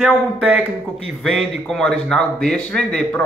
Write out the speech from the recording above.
Tem algum técnico que vende como original, deixe vender.